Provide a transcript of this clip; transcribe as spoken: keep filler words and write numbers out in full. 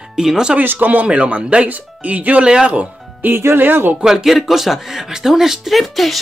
Y no sabéis cómo, me lo mandáis y yo le hago. Y yo le hago cualquier cosa, hasta un striptease.